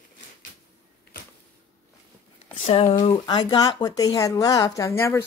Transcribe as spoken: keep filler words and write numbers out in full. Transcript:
So I got what they had left. I've never